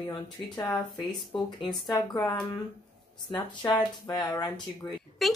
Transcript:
On Twitter, Facebook, Instagram, Snapchat via Ranty Grade. Thank